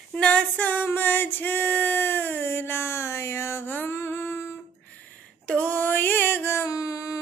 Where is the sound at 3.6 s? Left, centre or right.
Left.